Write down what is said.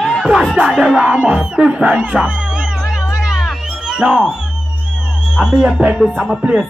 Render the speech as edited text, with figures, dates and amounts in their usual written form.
Watch that the Ramos, different track. No. I may pen this, I'm a place.